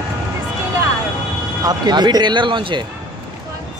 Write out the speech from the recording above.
किसके लिए आए हो? अभी आपके लिए. ट्रेलर लॉन्च है.